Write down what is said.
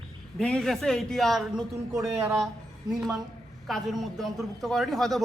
ভেঙে গেছে, এইটি আর নতুন করে এরা নির্মাণ কাজের মধ্যে অন্তর্ভুক্ত করেনি হয়তো।